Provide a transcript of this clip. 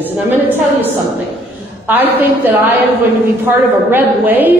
And I'm going to tell you something. I think that I am going to be part of a red wave.